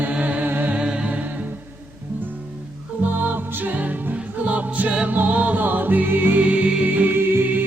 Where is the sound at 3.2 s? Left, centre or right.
Right.